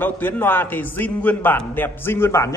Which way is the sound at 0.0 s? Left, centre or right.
Centre.